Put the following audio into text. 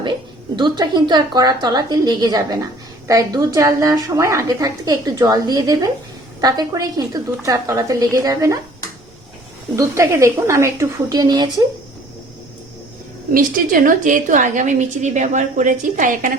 দুধটা কিন্তু আর কড়ার তলাতে লেগে যাবে না। তাই দুধ জাল দেওয়ার সময় আগে থাকতে একটু জল দিয়ে দেবেন, তাতে করে কিন্তু দুধটা আর তলাতে লেগে যাবে না। দুধটাকে দেখুন আমি একটু ফুটিয়ে নিয়েছি। মিষ্টির জন্য যেহেতু আগে আমি মিচিরি ব্যবহার করেছি, তাই এখানে